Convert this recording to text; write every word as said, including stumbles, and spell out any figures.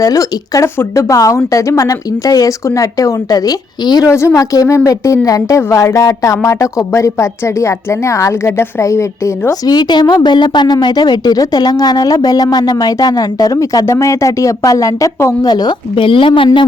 ఇక్కడ ఫుడ్ బాగుంటది, మనం ఇంట్లో చేసుకున్నట్టే ఉంటది. ఈ రోజు మాకేమేం పెట్టిండ్రంటే వడ, టమాటా కొబ్బరి పచ్చడి, అట్లనే ఆలుగడ్డ ఫ్రై పెట్టిండ్రు. స్వీట్ ఏమో బెల్లపన్నం అయితే పెట్టిర్రు. తెలంగాణలో బెల్లం అన్నం అయితే అని అంటారు. మీకు అర్థమయ్యేటట్టు చెప్పాలంటే పొంగలు. బెల్లం అన్నం.